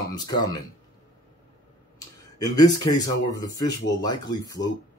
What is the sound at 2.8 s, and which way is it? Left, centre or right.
Speech, centre.